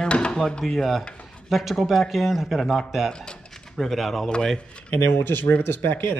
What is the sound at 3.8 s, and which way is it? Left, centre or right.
Speech, centre.